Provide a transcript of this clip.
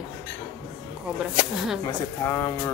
Cobra. Mas você tá, amor.